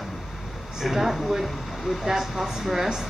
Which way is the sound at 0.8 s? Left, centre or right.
Centre.